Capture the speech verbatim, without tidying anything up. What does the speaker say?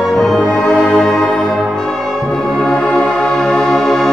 (no speech)